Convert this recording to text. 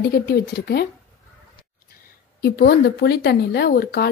வடிகட்டி வச்சுருக்கேன். இப்போது இந்த புளி தண்ணியில் ஒரு 1/4